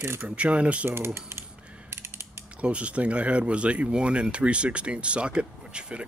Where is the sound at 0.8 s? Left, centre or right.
Right.